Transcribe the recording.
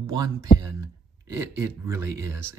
One pen. It really is.